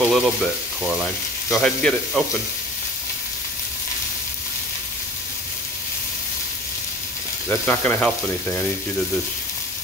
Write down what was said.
A little bit, Coraline. Go ahead and get it open. That's not going to help anything. I need you to just.